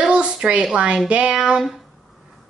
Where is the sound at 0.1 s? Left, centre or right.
Centre.